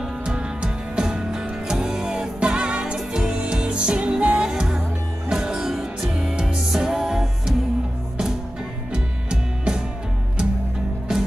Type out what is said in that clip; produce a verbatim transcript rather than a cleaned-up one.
If I defeat you now, will you disappear?